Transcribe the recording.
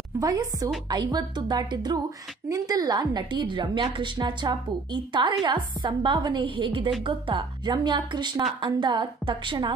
ವಯಸ್ಸು 50 ದಾಟಿದ್ರೂ ನಿಂತಿಲ್ಲ ನಟಿ ರಮ್ಯಾ ಕೃಷ್ಣ ಛಾಪು. ಈ ತಾರೆಯ ಸಂಭಾವನೆ ಹೇಗಿದೆ ಗೊತ್ತಾ? ರಮ್ಯಾ ಕೃಷ್ಣ ಅಂದ ತಕ್ಷಣ.